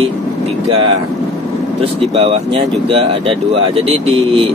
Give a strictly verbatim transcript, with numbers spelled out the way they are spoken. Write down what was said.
tiga. Terus di bawahnya juga ada dua. Jadi di